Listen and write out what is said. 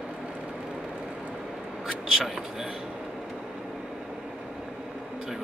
倶知安駅ね。という。